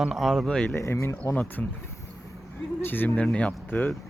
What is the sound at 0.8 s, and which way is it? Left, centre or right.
Speech, left.